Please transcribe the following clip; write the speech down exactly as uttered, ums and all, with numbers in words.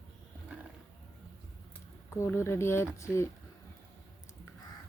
கூழ் ரெடி ஆயிடுச்சு.